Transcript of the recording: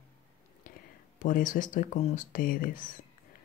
Por eso estoy con ustedes.